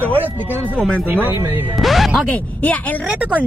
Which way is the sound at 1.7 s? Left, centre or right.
Centre.